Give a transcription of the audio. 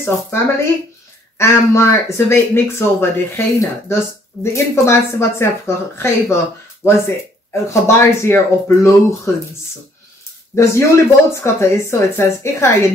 Of family. Maar ze weet niks over degene. Dus de informatie wat ze heeft gegeven was gebaseerd op leugens. Dus jullie boogschutter is zo. Het says, ik ga je